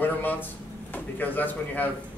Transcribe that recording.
Winter months, because that's when you have